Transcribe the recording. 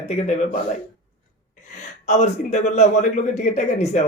থেকে নেমে পালাই। আবার চিন্তা করলাম অনেক লোকের টিকিট টাকা নিছে।